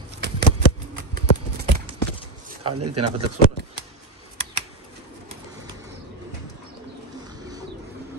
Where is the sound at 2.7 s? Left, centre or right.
Right.